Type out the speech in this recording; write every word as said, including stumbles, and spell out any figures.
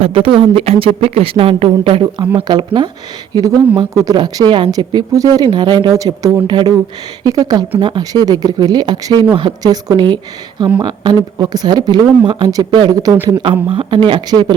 పద్ధతిగా ఉంది అని చెప్పి కృష్ణ అంటూ ఉంటాడు. అమ్మ కల్పన, ఇదిగో అమ్మ కూతురు అక్షయ అని చెప్పి పూజారి నారాయణరావు చెప్తూ ఉంటాడు. ఇక కల్పన అక్షయ్ దగ్గరికి వెళ్ళి అక్షయ్ను హక్ చేసుకుని అమ్మ అని ఒకసారి పిలువమ్మ అని చెప్పి అడుగుతూ ఉంటుంది. అమ్మ అని అక్షయ్.